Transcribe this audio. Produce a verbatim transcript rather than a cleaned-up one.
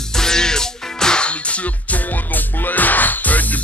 Bad. Catch me tiptoeing on blade, acting.